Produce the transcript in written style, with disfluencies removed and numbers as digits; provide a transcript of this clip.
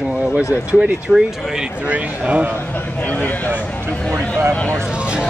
What was it, 283? 283. You need 245 horses.